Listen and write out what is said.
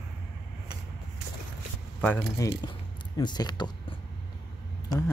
Parang may insekto.